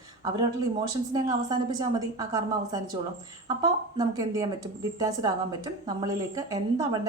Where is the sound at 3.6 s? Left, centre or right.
Centre.